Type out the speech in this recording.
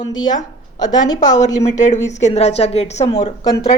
Gondia Adani power limited वीज केंद्राच्या गेटसमोर कंत्राटी.